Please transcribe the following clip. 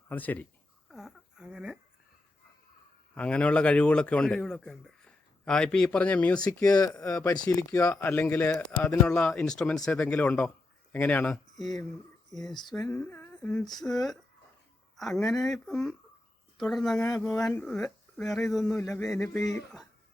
അത് ശരി. അങ്ങനെ. അങ്ങനെയുള്ള കഴിവുകളൊക്കെ ഉണ്ട്. കഴിവുകളൊക്കെ ഉണ്ട്. ഇപ്പോൾ ഈ പറഞ്ഞ മ്യൂസിക് പരിശീലിക്കുക അല്ലെങ്കിൽ അതിനുള്ള ഇൻസ്ട്രുമെൻറ്റ്സ് ഏതെങ്കിലും ഉണ്ടോ? എങ്ങനെയാണ്? ഈ ഇൻസ്ട്രുമെൻസ് അങ്ങനെ ഇപ്പം തുടർന്ന് അങ്ങനെ പോകാൻ വേറെ ഇതൊന്നുമില്ല. ഇനിയിപ്പോൾ ഈ